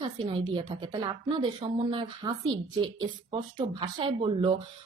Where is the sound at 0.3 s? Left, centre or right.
Centre.